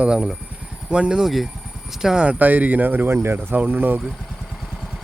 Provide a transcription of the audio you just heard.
അതാണല്ലോ. വണ്ടി നോക്കി, സ്റ്റാർട്ടായിരിക്കുന്ന ഒരു വണ്ടിയാട്ടോ. സൗണ്ട് നോക്ക്.